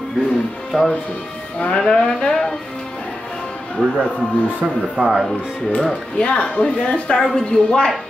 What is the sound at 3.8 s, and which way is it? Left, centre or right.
Speech, centre.